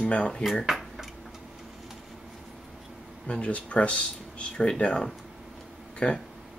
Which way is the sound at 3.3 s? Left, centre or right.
Left.